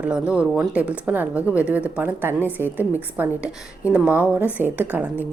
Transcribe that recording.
வந்து ஒரு 1 table spoon அளவுக்கு வெது வெதுப்பான தண்ணி சேர்த்து மிக்ஸ் பண்ணிவிட்டு இந்த மாவோட சேர்த்து கலந்திங்க.